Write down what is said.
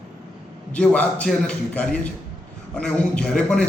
જે વાત છે એને સ્વીકારીએ છીએ અને હું જ્યારે પણ એ